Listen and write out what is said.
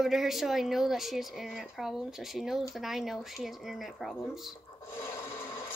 Over to her so I know that she has internet problems, so she knows that I know she has internet problems.